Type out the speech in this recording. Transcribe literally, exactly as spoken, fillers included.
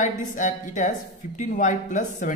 Write this at it as fifteen y plus seven.